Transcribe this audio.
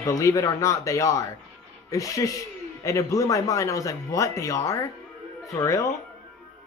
Believe it or not, they are. And it blew my mind. I was like, what? They are? For real?